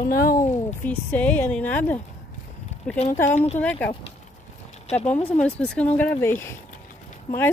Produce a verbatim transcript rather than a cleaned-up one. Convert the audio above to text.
Eu não fiz ceia nem nada, porque eu não tava muito legal. Tá bom, meus amores? Por isso que eu não gravei. Mas